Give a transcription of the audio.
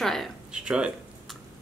Try it. Let's try it.